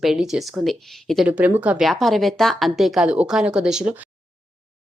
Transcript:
పెళ్లి చేసుకుంది. ఇతడు ప్రముఖ వ్యాపారవేత్త. అంతేకాదు, ఒకానొక దశలో